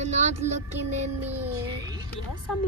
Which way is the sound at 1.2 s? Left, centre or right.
Centre.